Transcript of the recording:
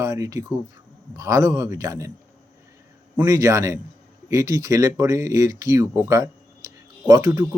এটি খুব ভালোভাবে জানেন। উনি জানেন এটি খেলে পরে এর কী উপকার, কতটুকু।